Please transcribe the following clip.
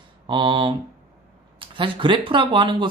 사실 그래프라고 하는